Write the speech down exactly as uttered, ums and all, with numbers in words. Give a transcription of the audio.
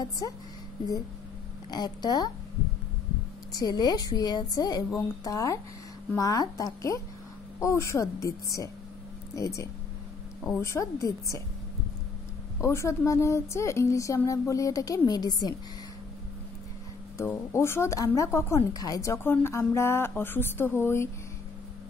আছে যে একটা ছেলে শুয়ে আছে এবং তার মা তাকে ঔষধ দিচ্ছে। এই যে ঔষধ দিচ্ছে। ঔষধ মানে হচ্ছে ইংলিশে আমরা বলি এটাকে মেডিসিন। তো ঔষধ আমরা কখন খাই? যখন আমরা অসুস্থ হই।